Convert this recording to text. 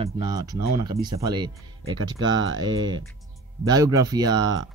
Tunaona kabisa pale katika biography ya.